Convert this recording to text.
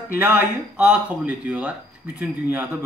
La'yı A kabul ediyorlar. Bütün dünyada.